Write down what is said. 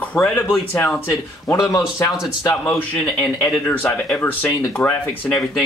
Incredibly talented, one of the most talented stop motion and editors I've ever seen. The graphics and everything.